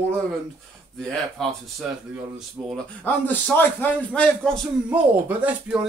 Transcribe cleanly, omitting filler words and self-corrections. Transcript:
And the airpass has certainly gotten smaller, and the cyclones may have gotten more, but let's be honest.